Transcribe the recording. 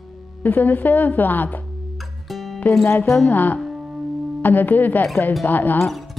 There's in the fields, lad. Been there, done that. And I do get days like that.